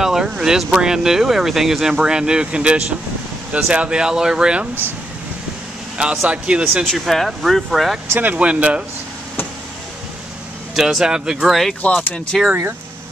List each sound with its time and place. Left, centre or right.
0.0 s speech: centre
5.9 s speech: centre
6.8 s speech: centre
8.1 s speech: right
8.4 s speech: right
10.7 s speech: centre
11.8 s speech: left
12.3 s speech: centre